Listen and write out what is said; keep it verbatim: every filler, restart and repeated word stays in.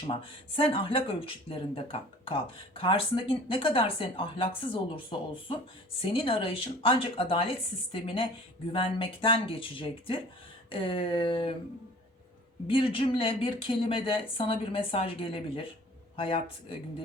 Sen ahlak ölçütlerinde kal. Karşısındaki ne kadar senin ahlaksız olursa olsun senin arayışın ancak adalet sistemine güvenmekten geçecektir. Ee, bir cümle, bir kelime de sana bir mesaj gelebilir. Hayat gündelik.